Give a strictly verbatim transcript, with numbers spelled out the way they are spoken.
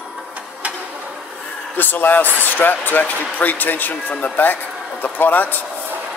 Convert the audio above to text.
This allows the strap to actually pre-tension from the back of the product.